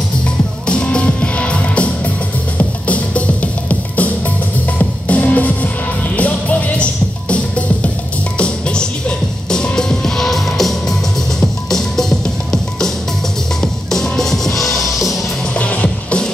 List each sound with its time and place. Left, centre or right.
0.7 s music: centre
13.6 s music: centre
15.5 s music: left